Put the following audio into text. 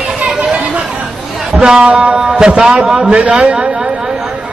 अपना प्रसाद ले जाए।